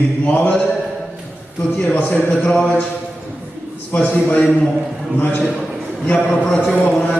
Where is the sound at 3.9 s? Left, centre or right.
Left.